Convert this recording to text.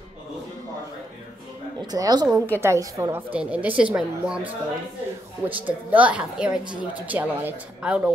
Because I also won't get Daddy's phone often, and this is my mom's phone, which does not have Aaron's YouTube channel on it. I don't know.